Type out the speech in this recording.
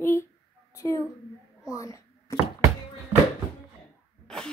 3, 2, 1.